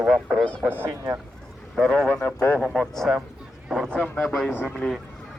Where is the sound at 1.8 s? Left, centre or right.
Centre.